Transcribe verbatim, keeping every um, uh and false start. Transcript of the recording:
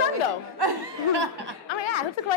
Though. Oh my God, who took away